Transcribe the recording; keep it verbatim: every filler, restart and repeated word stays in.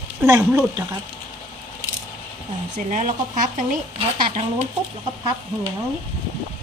แหนมหลุดนะครับ อ่าเสร็จแล้วเราก็พับทางนี้พอตัดทางนู้นปุ๊บเราก็พับหัวตรงนี้